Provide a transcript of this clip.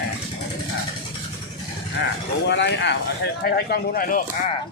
ปูอะไร ให้กล้องดูหน่อยลูก